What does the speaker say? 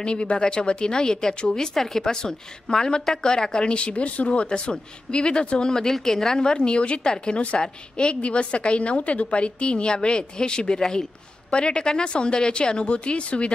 विभागाच्या वतीनं येत्या 24 तारखेपासून मालमत्ता कर आकारणी शिबिर सुरू होत असून विविध झोनमधील केंद्रांवर नियोजित तारखेनुसार एक दिवस सकाळी 9 ते दुपारी 3 या वेळेत हे शिबिर राहील. पर्यटकांना सौंदर्याची अनुभूती, सुविधा.